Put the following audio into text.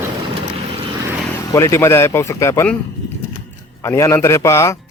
क्वालिटीमध्ये आहे, पाहू शकता आपण. आणि यानंतर हे पहा,